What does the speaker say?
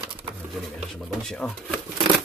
看看这里面是什么东西啊？